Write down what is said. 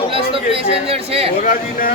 Plus તો passenger છે. ધોરાજીના.